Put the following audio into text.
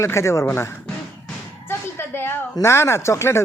খাইতে পারবে না। চকলেটটা দেও। না না, চকলেট।